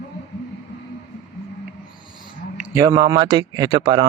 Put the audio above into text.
Yo mga matik, ito parang